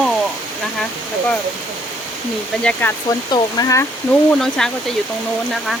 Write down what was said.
นะคะ แล้วก็ นี่บรรยากาศฝนตกนะคะ นู่นน้องช้างก็จะอยู่ตรงโน้นนะคะ